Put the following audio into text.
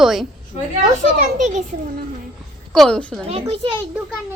কই? ওষুধ আনতে গেছে মনে হয়। কই ওষুধ আনতে? কইছে এই দোকানে।